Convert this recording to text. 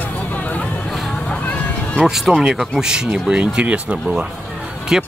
Ну вот что мне как мужчине бы интересно было. Кепка.